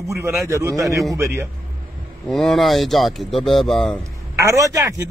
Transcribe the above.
River Niger ruo taa na egwubere ya. Rụọrọ anyị jack dobe ebe ahụ. Arụọ jack.